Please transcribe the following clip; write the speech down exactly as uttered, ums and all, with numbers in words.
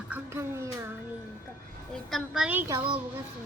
약한 편이 아니니까 일단 빨리 잡아보겠습니다.